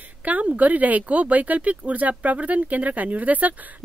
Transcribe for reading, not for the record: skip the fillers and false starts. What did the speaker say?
काम गरिरहेको वैकल्पिक ऊर्जा प्रवर्धन केन्द्रका निर्देशक।